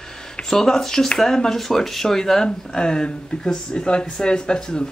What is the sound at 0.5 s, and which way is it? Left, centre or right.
Speech, centre.